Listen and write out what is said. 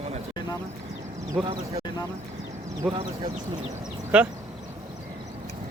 का?